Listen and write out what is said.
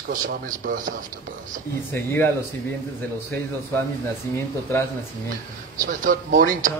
Goswamis birth after birth. Y seguir a los sirvientes de los seis Goswamis nacimiento tras nacimiento. So I thought morning time.